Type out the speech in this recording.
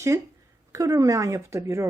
Için kıvrılmayan yapıda bir